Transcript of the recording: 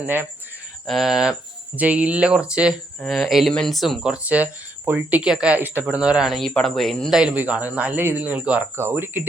തന്നെ ജയിലിലെ കുറച്ച് എലിമെൻസും കുറച്ച് പൊളിറ്റിക്കൊക്കെ ഇഷ്ടപ്പെടുന്നവരാണെങ്കിൽ ഈ പടം പോയി എന്തായാലും പോയി കാണുക. നല്ല രീതിയിൽ നിങ്ങൾക്ക് വർക്കാവും. ഒരു.